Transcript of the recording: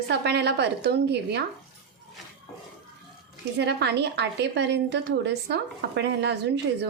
असं आपण याला परतवून घेऊया. हे जरा पाणी आटेपर्यंत थोडंसं आपण ह्याला अजून शिजवून.